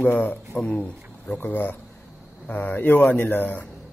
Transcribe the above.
ག་ཨོམ་རོ་ཀ་ག་དབྱེ་བ་ནི་ལ།